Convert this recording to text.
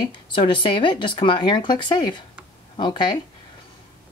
So to save it, just come out here and click save. Okay.